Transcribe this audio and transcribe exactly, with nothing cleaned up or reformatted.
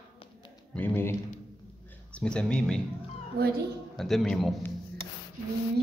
ميمي سميتها ميمي. وادي هذا ميمو. ميمي.